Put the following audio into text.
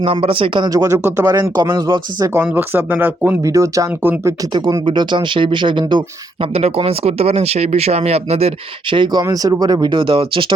Number আছে, এখানে যোগাযোগ করতে পারেন। কমেন্টস বক্স আছে, কমেন্টস বক্সে আপনারা কোন ভিডিও চান, কোন প্রেক্ষিতে কোন ভিডিও চান সেই বিষয়ে কিন্তু আপনারা কমেন্টস করতে পারেন। সেই বিষয়ে আমি আপনাদের সেই কমেন্টসের উপরে ভিডিও দেওয়ার চেষ্টা।